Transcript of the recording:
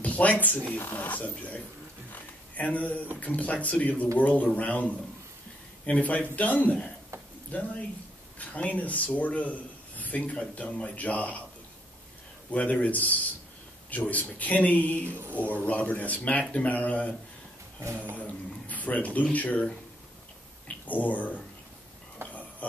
Complexity of my subject and the complexity of the world around them. And if I've done that, then I kind of, sort of think I've done my job. Whether it's Joyce McKinney or Robert S. McNamara, Fred Leuchter, or